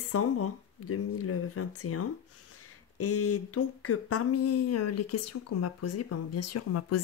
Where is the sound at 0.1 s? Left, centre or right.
Left.